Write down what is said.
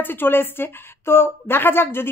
চলে এসছে। তো দেখা যাক যদি।